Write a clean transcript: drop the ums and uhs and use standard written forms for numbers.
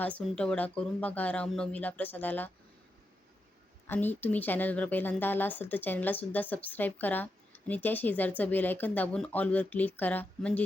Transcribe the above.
सुंठवडा करून बघा रामनवमीला प्रसादाला. आणि तुम्ही चॅनलवर पहिल्यांदा आला असाल तर चॅनललासुद्धा सबस्क्राईब करा आणि त्या शेजारचं बेल आयकन दाबून ऑलवर क्लिक करा, म्हणजे.